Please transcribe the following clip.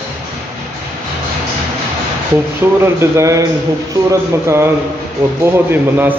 खूबसूरत डिज़ाइन, खूबसूरत मकान और बहुत ही मुनासिब।